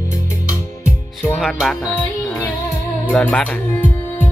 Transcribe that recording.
Xuống hết bass nè, lên bass nè.